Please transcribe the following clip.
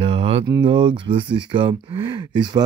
Hatten Angst, bis ich kam. Ich war.